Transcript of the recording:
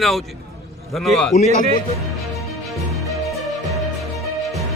নেওয়া উচিত। ধন্যবাদ। উনি কাল বলছে।